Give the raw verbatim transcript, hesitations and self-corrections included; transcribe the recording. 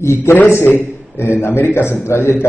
Y crece en América Central y el Caribe.